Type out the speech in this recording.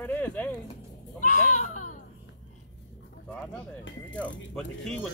It is, A. It's gonna be dangerous. Try another A. Here we go. But the key with